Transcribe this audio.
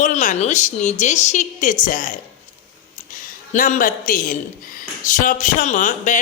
মানুষ নিজে শিখতে চায়। নাম্বার 3, সবসময়।